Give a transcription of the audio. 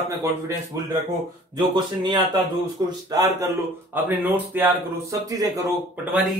में confidence build रखो, जो क्वेश्चन नहीं आता जो उसको स्टार कर लो, अपने नोट्स तैयार करो, सब चीजें करो। पटवारी।